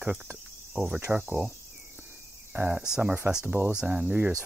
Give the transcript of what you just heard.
Cooked over charcoal at summer festivals and New Year's.